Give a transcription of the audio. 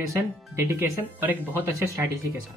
Dedication और एक बहुत अच्छे स्ट्रैटेजी के साथ।